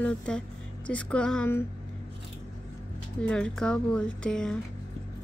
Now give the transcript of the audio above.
होता है, जिसको हम लड़का बोलते हैं।